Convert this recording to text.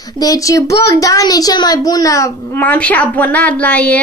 Deci Bogdan e cel mai bun, m-am și abonat la el.